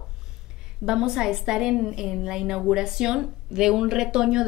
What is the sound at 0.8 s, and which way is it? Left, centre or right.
Speech, centre.